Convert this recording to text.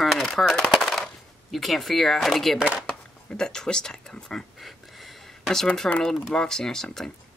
Torn it apart, you can't figure out how to get back. Where'd that twist tie come from? Must have been from an old boxing or something.